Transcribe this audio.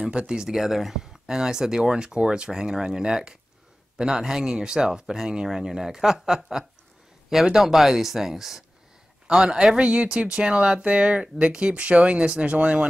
And put these together. And like I said, the orange cord's for hanging around your neck. But not hanging yourself, but hanging around your neck. Yeah, but don't buy these things. On every YouTube channel out there that keeps showing this, and there's only one.